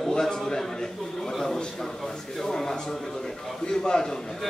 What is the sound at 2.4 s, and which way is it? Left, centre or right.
A man's voice, centre.